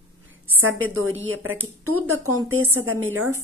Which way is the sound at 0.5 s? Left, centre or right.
Right.